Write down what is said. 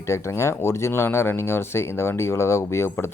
டிராக்டருங்க. ஒரிஜினலான running hours இந்த வண்டி இவ்வளோ தான் உபயோகப்படுத்த.